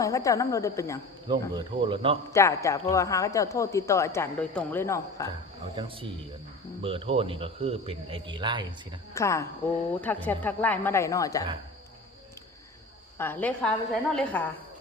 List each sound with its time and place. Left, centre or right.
0.0 s speech: centre
1.3 s a man's voice: centre
2.3 s speech: centre
6.8 s a man's voice: right
9.1 s speech: centre
13.1 s speech: centre